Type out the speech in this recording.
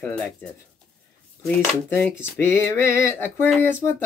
Collective. Please and thank you, Spirit. Aquarius, what the